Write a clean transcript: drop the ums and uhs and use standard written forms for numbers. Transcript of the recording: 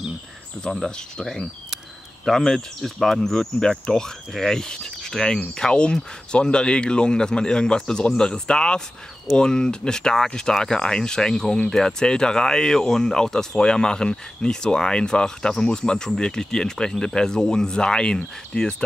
Besonders streng. Damit ist Baden-Württemberg doch recht streng. Kaum Sonderregelungen, dass man irgendwas Besonderes darf und eine starke, starke Einschränkung der Zelterei und auch das Feuermachen nicht so einfach. Dafür muss man schon wirklich die entsprechende Person sein, die es